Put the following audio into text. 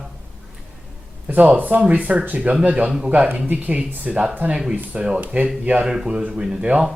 그래서 some research, 몇몇 연구가 indicates, 나타내고 있어요. that 이하를 보여주고 있는데요.